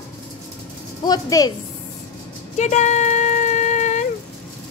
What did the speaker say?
Put this. Tadaan!